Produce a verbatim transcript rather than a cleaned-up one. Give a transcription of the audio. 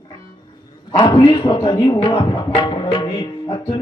आपली स्वतः निवू आपला पाय पडवणे. आणि तुम्ही.